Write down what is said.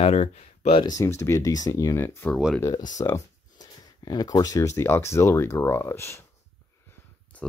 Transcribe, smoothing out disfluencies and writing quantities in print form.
Matter, but it seems to be a decent unit for what it is. So, and of course, here's the auxiliary garage. So